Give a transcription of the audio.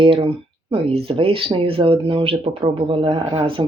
Ну і з вишнею заодно вже попробувала разом.